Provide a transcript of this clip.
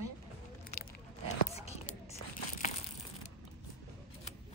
That's cute.